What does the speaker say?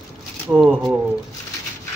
ओहो।